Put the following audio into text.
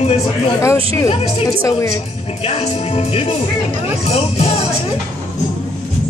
Oh shoot, that's so weird.